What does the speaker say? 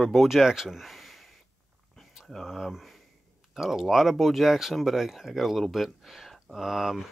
Bo Jackson. Not a lot of Bo Jackson, but I got a little bit.